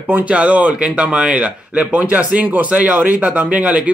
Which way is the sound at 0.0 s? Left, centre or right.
Right.